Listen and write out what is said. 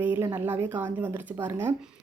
வெயிலில் நல்லாவே காஞ்சு வந்துருச்சு பாருங்கள்.